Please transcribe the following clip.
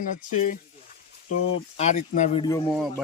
છે. તો આ રીતના વિડીયોમાં.